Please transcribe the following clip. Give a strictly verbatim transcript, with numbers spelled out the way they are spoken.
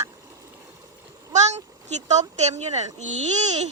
เบิ้งขี้ต้มเต็มอยู่น่ะอี